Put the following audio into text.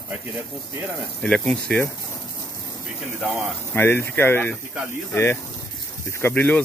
Aqui ele é com cera, né? Ele é com cera. Vê que ele dá uma... Mas ele fica... Fica lisa, é. Né? Ele fica brilhoso.